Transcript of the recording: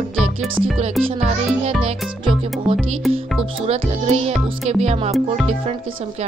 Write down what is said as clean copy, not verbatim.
Jackets की collection आ रही है नेक्स्ट, जो कि बहुत ही खूबसूरत लग रही है। उसके भी हम आपको डिफरेंट किस्म के।